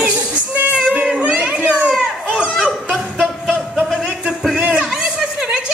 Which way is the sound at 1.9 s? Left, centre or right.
Centre.